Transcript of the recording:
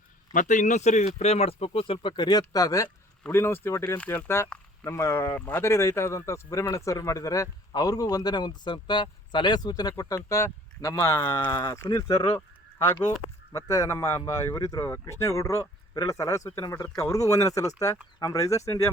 ಮತ್ತೆ ಇನ್ನೊಂದ್ಸರಿ ಸ್ಪ್ರೇ ಮಾಡಿಸ್ಬೇಕು, ಸ್ವಲ್ಪ ಕರಿಯತ್ತದೆ, ಹುಳಿನ ಔಷಧಿ ಹೊಡೀರಿ ಅಂತ ಹೇಳ್ತಾ ನಮ್ಮ ಮಾದರಿ ರೈತ ಆದಂಥ ಸುಬ್ರಹ್ಮಣ್ಯ ಸರ್ ಮಾಡಿದ್ದಾರೆ. ಅವ್ರಿಗೂ ಒಂದನೇ ಒಂದು ಸಂತ ಸಲಹೆ ಸೂಚನೆ ಕೊಟ್ಟಂಥ ನಮ್ಮ ಸುನೀಲ್ ಸರ್ ಹಾಗೂ ಮತ್ತು ನಮ್ಮ ಇವರಿದ್ರು ಕೃಷ್ಣೇಗೌಡರು, ಇವರೆಲ್ಲ ಸಲಹೆ ಸೂಚನೆ ಮಾಡಿರೋದಕ್ಕೆ ಅವ್ರಿಗೂ ವಂದನೆ ಸಲ್ಲಿಸ್ತಾ ನಮ್ಮ ರೈಸರ್ಸ್ ಇಂಡಿಯಾ.